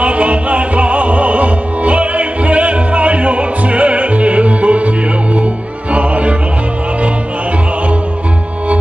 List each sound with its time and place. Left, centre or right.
0.0 s music: right